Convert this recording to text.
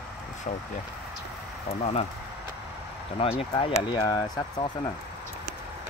Sâu kia. Tao nó nè. Cho nó những cái giờ li sát gió nè.